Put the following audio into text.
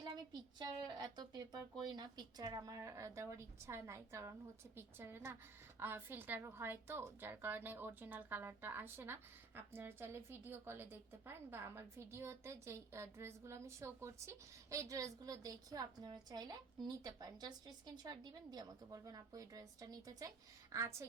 আমি পিকচার এত পেপার করি না, পিকচার আমার দেওয়ার ইচ্ছা নাই, কারণ হচ্ছে পিকচারে না ফিল্টার হয় তো, যার কারণে অরিজিনাল কালারটা আসে না। আপনারা চাইলে ভিডিও কলে দেখতে পারেন, বা আমার ভিডিওতে যেই ড্রেসগুলো আমি শো করছি এই ড্রেসগুলো দেখিয়েও আপনারা চাইলে নিতে পারেন। জাস্ট স্ক্রিনশট দিবেন, দিয়ে আমাকে বলবেন আপু এই ড্রেসটা নিতে চাই, আছে।